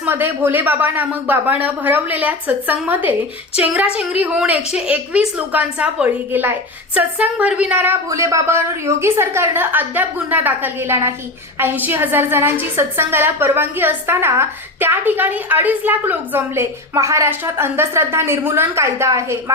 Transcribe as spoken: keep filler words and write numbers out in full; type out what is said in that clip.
मध्ये भोले बाबा नामक बाबानं भरवलेल्या सत्संगमध्ये चेंगराचेंगरी होऊन एकशे एकवीस लोकांचा बळी गेलाय. सत्संग भरविणारा भोले बाबावर योगी सरकारनं अद्याप गुन्हा दाखल केला नाही. ऐंशी हजार जणांची सत्संगाला परवानगी असताना त्या ठिकाणी अडीच लाख लोक जमले. महाराष्ट्रात अंधश्रद्धा निर्मूलन कायदा आहे.